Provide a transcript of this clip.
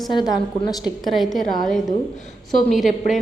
సరే దానికి ఉన్న స్టిక్కర్ అయితే రాలేదు. సో మీరు ఎప్పుడైనా.